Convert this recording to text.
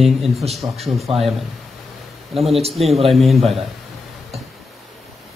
Infrastructural firemen. And I'm going to explain what I mean by that.